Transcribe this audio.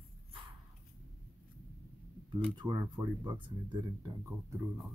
Blew 240 bucks and it didn't go through. And I was